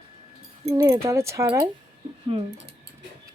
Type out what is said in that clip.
নে তাহলে ছাড়াই। হুম।